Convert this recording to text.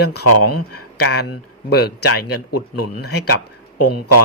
รื่องของการเบิกจ่ายเงินอุดหนุนให้กับองค์กร